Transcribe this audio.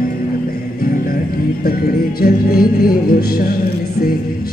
पहले लाठी पकड़े चलते थे वो शान से।